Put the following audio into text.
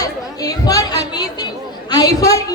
A for amazing, I for.